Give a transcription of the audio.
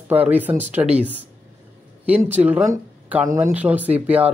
Per recent studies, in children, conventional CPR